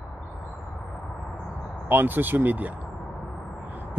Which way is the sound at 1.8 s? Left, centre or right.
Right.